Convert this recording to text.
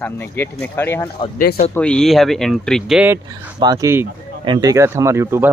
सामने गेट में खड़े हन और देख सकते हो ये हवे एंट्री गेट। बाकी एंट्री करत हमर यूट्यूबर।